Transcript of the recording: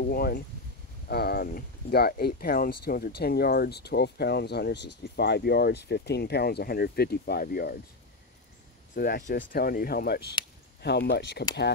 One got 8 pounds, 210 yards, 12 pounds, 165 yards, 15 pounds, 155 yards. So that's just telling you how much capacity.